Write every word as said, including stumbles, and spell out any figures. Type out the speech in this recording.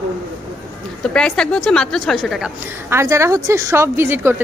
তো প্রাইস থাকবে হচ্ছে মাত্র ছয়শো টাকা। আর যারা হচ্ছে শপ ভিজিট করতে